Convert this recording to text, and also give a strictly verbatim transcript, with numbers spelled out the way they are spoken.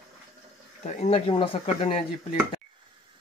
ते इन्ना की हुन असां कड्ढने जी प्लेट।